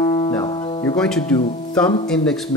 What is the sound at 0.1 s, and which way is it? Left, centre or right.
Music, centre.